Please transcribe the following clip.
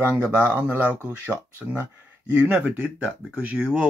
Hang about on the local shops and that. You never did that because you